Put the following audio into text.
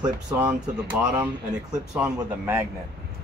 Clips on to the bottom, and it clips on with a magnet.